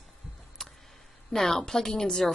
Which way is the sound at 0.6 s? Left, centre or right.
Centre.